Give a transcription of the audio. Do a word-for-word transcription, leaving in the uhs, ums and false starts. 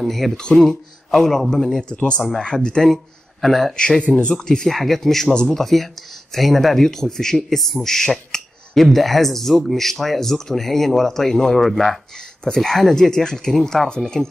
ان هي بتخوني، أو لربما ان هي بتتواصل مع حد تاني، أنا شايف ان زوجتي في حاجات مش مظبوطة فيها. فهنا بقى بيدخل في شيء اسمه الشك، يبدا هذا الزوج مش طايق زوجته نهائيا ولا طايق ان هو يقعد معاها. ففي الحالة ديت يا أخي الكريم تعرف انك انت.